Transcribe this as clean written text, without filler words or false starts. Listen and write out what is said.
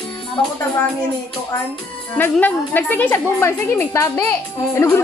Pakutabangin ni Kuan. Nagsige siya bumbang, sige migtabi. Ano.